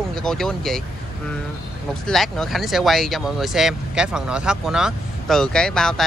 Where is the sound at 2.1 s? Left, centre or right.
Centre.